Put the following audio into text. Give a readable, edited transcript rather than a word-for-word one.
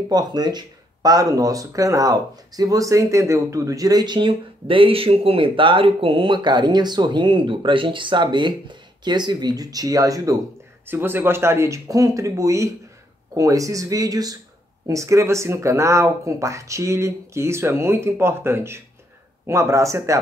Importante para o nosso canal. Se você entendeu tudo direitinho, deixe um comentário com uma carinha sorrindo para a gente saber que esse vídeo te ajudou. Se você gostaria de contribuir com esses vídeos, inscreva-se no canal, compartilhe, que isso é muito importante. Um abraço e até a